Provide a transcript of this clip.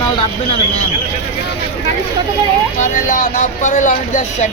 রাখবেন আর ম্যাম। বালিশ কত করে? পারেলা না পারেলা।